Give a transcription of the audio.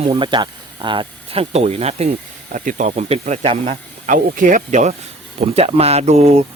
มูลมาจาก ช่างตุ๋ยนะซึ่งติดต่อผมเป็นประจำนะ เอาโอเคครับ เดี๋ยวผมจะมาดู